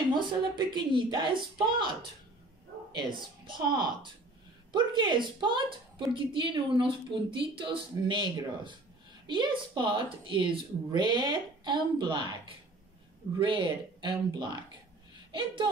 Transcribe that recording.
Tenemos a la pequeñita Spot. Spot. ¿Por qué Spot? Porque tiene unos puntitos negros. Y Spot is red and black. Red and black. Entonces,